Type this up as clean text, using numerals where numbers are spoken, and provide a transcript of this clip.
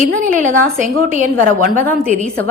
இந்த நிலையில தான் செங்கோட்டையன் வர 9ஆம் தேதி.